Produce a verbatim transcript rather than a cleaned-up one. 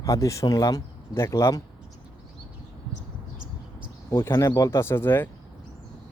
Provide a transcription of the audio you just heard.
হাদিস শুনলাম, দেখলাম, ওইখানে বলতাছে যে।